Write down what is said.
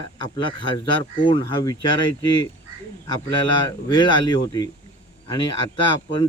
आपला खासदार कोण हा विचारायची आपल्याला वेळ आली होती आणि आता आपण.